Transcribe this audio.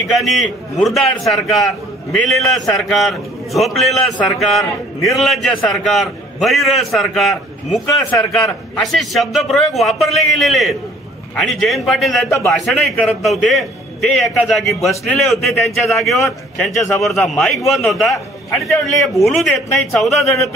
ठिकाणी मुरदाड सरकार, मेलेलं सरकार, झोपलेलं सरकार, निर्लज्ज सरकार, बहिर सरकार, मुक सरकार असे शब्दप्रयोग वापरले गेलेले आहेत. आणि जयंत पाटील साहेब तर भाषणही करत नव्हते, ते एका जागी बसलेले होते त्यांच्या जागेवर, त्यांच्या समोरचा माईक बंद होता आणि ते म्हणले बोलू देत नाही, 14 जण.